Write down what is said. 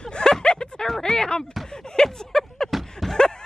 It's a ramp. It's